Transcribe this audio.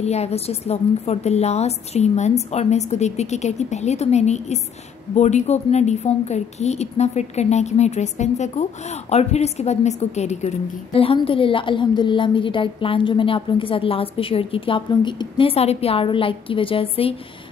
I was just longing for the last 3 months और मैं इसको देख देख के कहती, पहले तो मैंने इस बॉडी को अपना डिफॉर्म करके इतना फिट करना है कि मैं ड्रेस पहन सकूँ और फिर उसके बाद मैं इसको कैरी करूँगी। अल्हम्दुलिल्लाह अल्हम्दुलिल्लाह, मेरी डाइट प्लान जो मैंने आप लोगों के साथ लास्ट पे शेयर की थी, आप लोगों की इतने सारे प्यार और लाइक की वजह से।